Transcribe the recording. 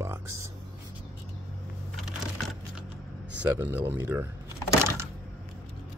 Box. 7mm.